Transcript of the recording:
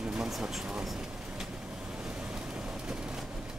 Mansardstraße.